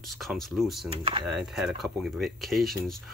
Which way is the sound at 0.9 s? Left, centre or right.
Centre.